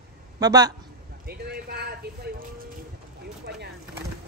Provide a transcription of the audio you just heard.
Baba. Dito iba, dito yung panyan.